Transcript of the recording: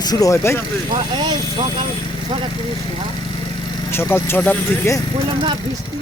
শুরু হয় ভাই? সকাল 6টা থেকে। সকাল 6টার থেকে। বললাম না 20।